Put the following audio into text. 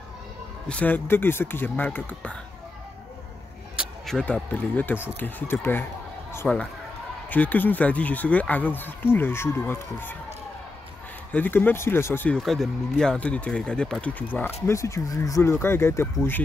Je sais, dès que je sais que j'ai mal quelque part, je vais t'appeler, je vais t'évoquer. S'il te plaît, sois là. Jésus-Christ nous a dit, je serai avec vous tous les jours de votre vie. C'est-à-dire que même si les sorciers, il y a des milliards en train de te regarder partout, tu vois, même si tu veux le regarder tes projets.